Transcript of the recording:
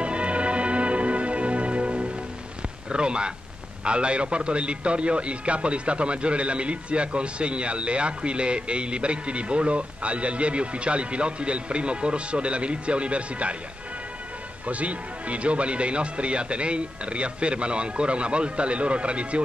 Roma. All'aeroporto del Littorio il capo di Stato Maggiore della Milizia consegna le aquile e i libretti di volo agli allievi ufficiali piloti del primo corso della milizia universitaria. Così i giovani dei nostri Atenei riaffermano ancora una volta le loro tradizioni.